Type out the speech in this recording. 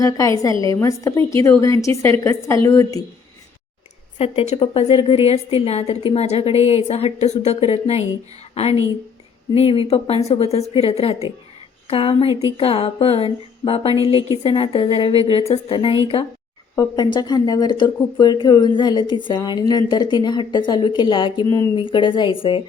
काय चाललंय, मस्तपैकी दोघांची सर्कस चालू होती. सत्याचे पप्पा जर घरी असतील ना, तर ती माझ्याकडे यायचा हट्टसुद्धा करत नाही आणि नेहमी पप्पांसोबतच फिरत राहते. का माहिती का, पण बाप आणि लेकीचं नातं जरा वेगळंच असतं, नाही का? पप्पांच्या खांद्यावर तर खूप वेळ खेळून झालं तिचं आणि नंतर तिने हट्ट चालू केला की मम्मीकडे जायचं आहे.